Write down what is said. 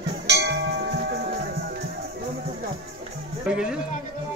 হয়ে গেছে।